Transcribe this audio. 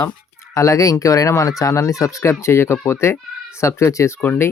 అలాగే ఇంకెవరైనా మన ఛానల్ని సబ్స్క్రైబ్ చేయకపోతే సబ్స్క్రైబ్ చేసుకోండి.